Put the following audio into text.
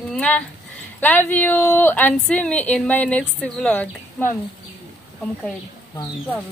Mwah. Love you and see me in my next vlog. Mami, omukaire.